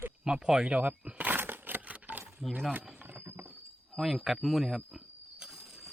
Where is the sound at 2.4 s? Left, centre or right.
Centre.